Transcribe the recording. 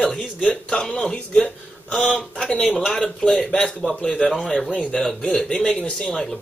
He's good. Karl Malone, he's good. I can name a lot of basketball players that don't have rings that are good. They making it seem like